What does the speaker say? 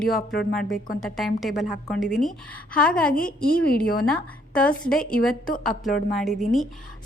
Upload ಮಾಡಬೇಕು ಅಂತ time table ಹಾಕ್ಕೊಂಡಿದ್ದೀನಿ. ಹಾಗಾಗಿ ಈ ವಿಡಿಯೋನ ಥರ್ಸ್ಡೇ ಇವತ್ತು ಅಪ್ಲೋಡ್ ಮಾಡಿದ್ದೀನಿ.